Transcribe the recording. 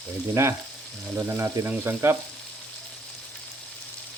Pwede na. Halo na natin ang sangkap.